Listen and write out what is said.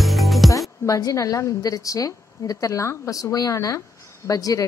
இப்போ பஜ்ஜி நல்லா வெந்துருச்சு, எடுத்துடலாம். இப்போ சுவையான பஜ்ஜி ரெடி.